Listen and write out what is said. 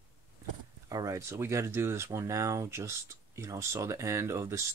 Alright, so we got to do this one now. Just, you know, saw the end of the